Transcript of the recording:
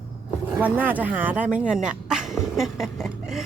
วันหน้าจะหาได้ไหมเงินเนี่ย